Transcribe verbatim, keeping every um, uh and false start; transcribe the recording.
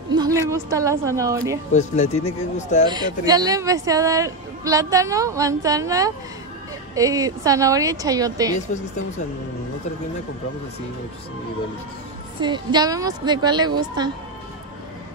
No le gusta la zanahoria. Pues le tiene que gustar, Catrina. Ya le empecé a dar plátano, manzana, eh, zanahoria y chayote. Y después que estamos en otra tienda compramos así muchos individualitos. Sí, ya vemos de cuál le gusta.